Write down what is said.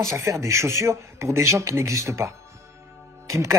À faire des chaussures pour des gens qui n'existent pas. Kim.